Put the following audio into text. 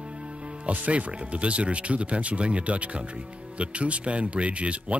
A favorite of the visitors to the Pennsylvania Dutch country, the two-span bridge is one.